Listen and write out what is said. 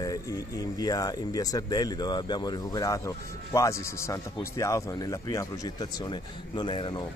In via Sardelli, dove abbiamo recuperato quasi 60 posti auto e nella prima progettazione non erano